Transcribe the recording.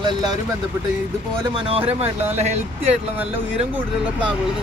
എല്ലാവരും ബന്ധപ്പെട്ട് ഇതുപോലെ മനോഹരമായിട്ടുള്ള നല്ല ഹെൽത്തി ആയിട്ടുള്ള നല്ല ഉയരം കൂടുതലുള്ള പ്ലാവുകൾ.